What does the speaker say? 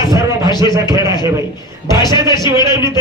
सर्व भाषेचा खेळ आहे बाई. भाषा जशी वडवली.